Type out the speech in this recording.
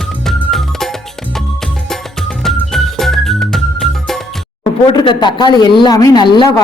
போட்டிருக்க தக்காளி எல்லாமே நல்லா